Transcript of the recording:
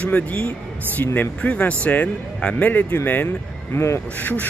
Je me dis, s'il n'aime plus Vincennes, à Meslay-du-Maine, mon chouchou.